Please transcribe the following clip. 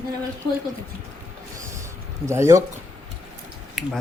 এখানে আবার খই কোথা থেকে? যাই হোক।